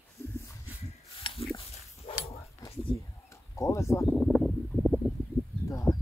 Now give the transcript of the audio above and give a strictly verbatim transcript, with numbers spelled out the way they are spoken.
Ось ці колеса. Так.